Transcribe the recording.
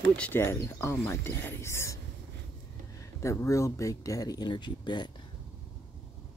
Which daddy? All my daddies. That real big daddy energy bet.